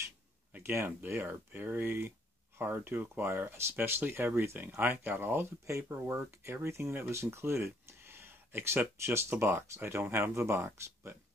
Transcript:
Again, they are very hard to acquire, especially everything. I got all the paperwork, everything that was included, except just the box. I don't have the box, but